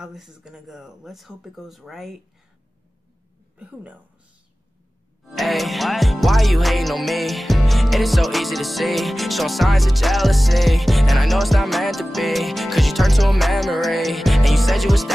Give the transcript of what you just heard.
How this is gonna go. Let's hope it goes right. Who knows? Hey, why you hating on me? It is so easy to see, showing signs of jealousy. And I know it's not meant to be, 'cause you turned to a memory. And you said you was